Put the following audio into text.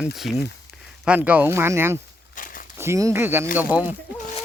ขิง พันเก่าของมันยัง ขิงคือกันกับผม